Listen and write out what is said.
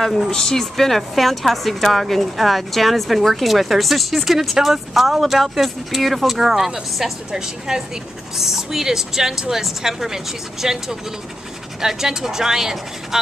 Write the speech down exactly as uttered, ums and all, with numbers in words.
Um, she's been a fantastic dog, and uh, Jan has been working with her, so she's going to tell us all about this beautiful girl. I'm obsessed with her. She has the sweetest, gentlest temperament. She's a gentle little, uh, gentle giant. Um,